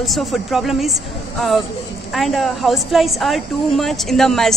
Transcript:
Also food problem is and houseflies are too much in the mess.